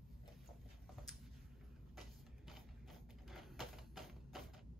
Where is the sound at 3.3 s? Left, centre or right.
Centre.